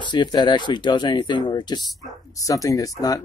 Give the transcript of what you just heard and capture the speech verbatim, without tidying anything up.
See if that actually does anything or just something that's not.